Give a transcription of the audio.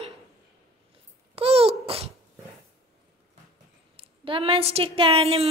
Cook. Domestic animal.